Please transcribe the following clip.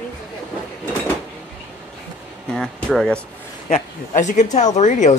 Yeah, true, I guess. Yeah, as you can tell, the radio's